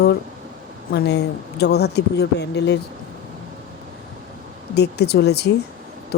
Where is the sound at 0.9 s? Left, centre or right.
Left.